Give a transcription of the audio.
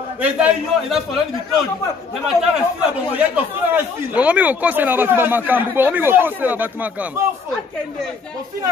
Eza yo, eza Faloni Bitodi na matanga Sila bongo yaki ofingaka Sila. Bokomi kokosela bato bamakambo, bokomi kokosela bato makambo. Bofinga.